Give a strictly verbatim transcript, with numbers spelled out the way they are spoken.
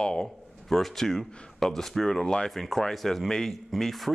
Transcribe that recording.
Verse two, of the Spirit of life in Christ has made me free.